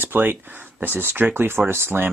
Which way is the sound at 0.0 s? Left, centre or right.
Right.